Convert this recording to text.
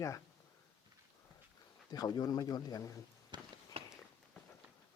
ตี้เขามาโยนเหรียญกั๋น